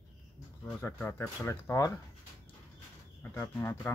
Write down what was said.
Terus ada tab selektor, ada pengaturan.